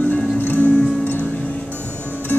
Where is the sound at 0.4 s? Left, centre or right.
Left.